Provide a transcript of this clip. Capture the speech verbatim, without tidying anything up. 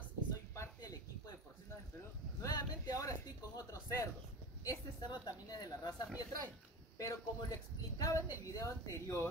Y soy parte del equipo de Porcinos del Perú. Nuevamente ahora estoy con otro cerdo. Este cerdo también es de la raza Pietrain, pero como lo explicaba en el video anterior,